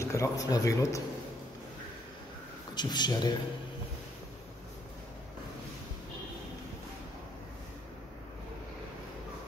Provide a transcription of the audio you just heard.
الكرا في La Villotte. كتشوف الشارع.